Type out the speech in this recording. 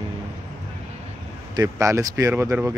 ते पॅलेस पियरबद्दल वगैरे.